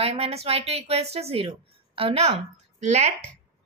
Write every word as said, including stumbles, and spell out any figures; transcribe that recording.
Y minus y two equals to zero. అవునా? Let.